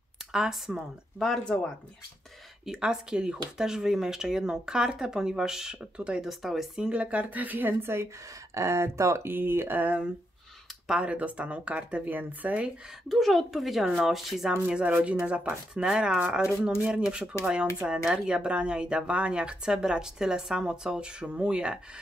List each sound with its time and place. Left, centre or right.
0.3 s speech: centre
2.8 s speech: centre
6.2 s speech: centre
6.8 s speech: right
7.2 s a woman's voice: right
8.5 s speech: right
9.3 s speech: right
11.0 s speech: right
13.1 s speech: centre
14.7 s speech: right